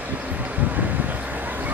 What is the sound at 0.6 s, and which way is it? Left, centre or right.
Vehicle, right.